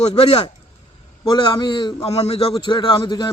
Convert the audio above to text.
বেরিয়ে আয় বলে আমি আমার মেজবাবু ছেলেটা আমি দুজনে।